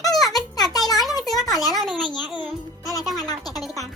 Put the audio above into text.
ก็คือแบบแบบใจร้อนก็ไปซื้อมาก่อนแล้วรอบนึงอะไรเงี้ยเออแล้วจังหวะเราแกะกันเลยดีกว่า